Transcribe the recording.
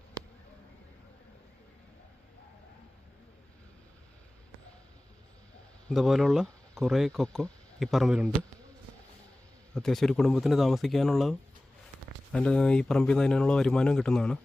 ഇതുപോലുള്ള കുറേ കൊക്കോ ഈ പറമ്പിലുണ്ട്. അത്യാവശ്യം ഒരു കുടുംബത്തിന് താമസിക്കാനുള്ളത് അതിന്റെ ഈ പറമ്പിൽ നിന്ന് അതിനുള്ള വരുമാനവും കിട്ടുന്നതാണ്.